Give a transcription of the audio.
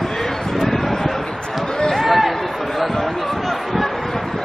Sıra geldi, sorular zaman geçiyor.